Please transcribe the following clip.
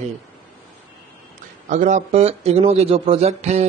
हैं। अगर आप इग्नू के जो प्रोजेक्ट हैं।